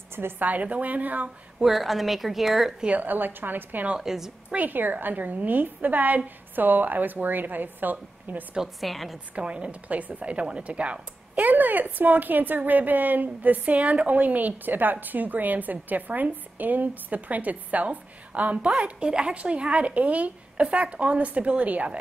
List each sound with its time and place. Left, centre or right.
0.4 s a woman's voice: right
1.6 s speech: centre
2.9 s a woman's voice: right
4.0 s a woman's voice: centre
4.6 s a woman's voice: right
8.8 s speech: centre
9.3 s a woman's voice: right